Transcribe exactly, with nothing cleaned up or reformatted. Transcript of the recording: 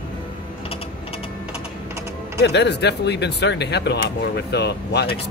Yeah, that has definitely been starting to happen a lot more with uh, Watt.